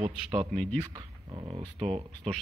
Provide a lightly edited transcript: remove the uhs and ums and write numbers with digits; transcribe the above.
Вот штатный диск 100,